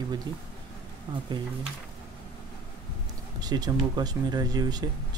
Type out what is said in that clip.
બધી આપેલી છે. પછી જમ્મુ કાશ્મીર રાજ્ય વિશે.